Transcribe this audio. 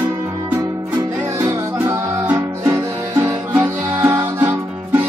Levántate de mañana.